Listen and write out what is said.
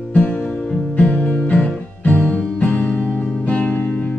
(no speech)